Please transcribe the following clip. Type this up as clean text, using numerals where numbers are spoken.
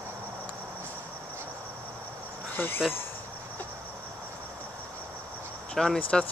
Fuck this. Johnny, stop.